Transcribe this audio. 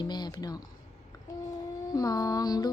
แม่พี่น้อง มองล